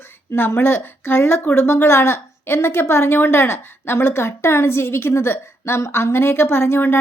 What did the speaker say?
നമ്മൾ കള്ള കുടുംബങ്ങളാണ് എന്നൊക്കെ പറഞ്ഞുകൊണ്ടാണ്, നമ്മൾ കട്ടാണ് ജീവിക്കുന്നത്, അങ്ങനെയൊക്കെ പറഞ്ഞുകൊണ്ടാണ്.